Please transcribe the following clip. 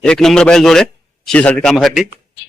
एक नंबर बैल जोड आहे शेतीसाठी कामासाठी.